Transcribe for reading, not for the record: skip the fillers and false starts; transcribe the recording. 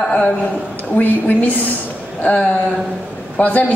We miss for them.